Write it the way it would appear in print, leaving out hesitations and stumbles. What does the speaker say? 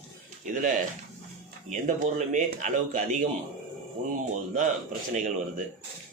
இதில் எந்த பொருளுமே அளவுக்கு அதிகம் உண்ணும்போது தான் பிரச்சனைகள் வருது.